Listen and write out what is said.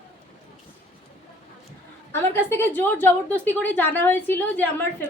আমার কাছ থেকে জোর জবরদস্তি করে জানা হয়েছিল যে আমার।